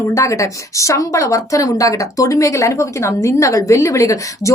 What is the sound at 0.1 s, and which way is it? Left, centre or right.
A woman's voice, left.